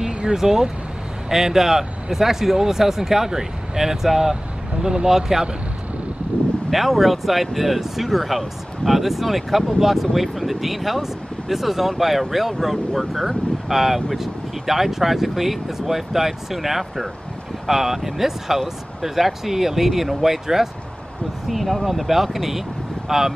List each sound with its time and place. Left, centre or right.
0.0 s a sound: right
0.4 s speech: centre
6.7 s speech: centre
21.5 s speech: centre